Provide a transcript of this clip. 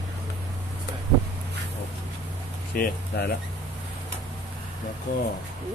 โอเคได้แล้ว แล้วก็